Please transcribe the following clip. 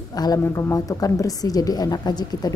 Halaman rumah tuh kan bersih, jadi enak aja kita.